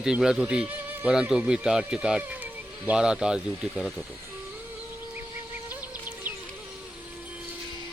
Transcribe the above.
मिळत होती, परंतु मी ताटचे ताट 12 तास ड्युटी करत होतो.